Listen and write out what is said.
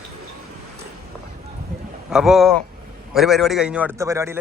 അപ്പോൾ ഒരു പരിപാടി കഴിഞ്ഞു, അടുത്ത പരിപാടിയിലേക്ക്.